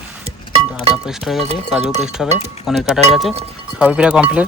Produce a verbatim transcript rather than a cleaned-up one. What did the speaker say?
আদা পেস্ট হয়ে গেছে, কাজু পেস্ট হবে, পনির কাটা হয়ে গেছে, সবই প্রায় কমপ্লিট।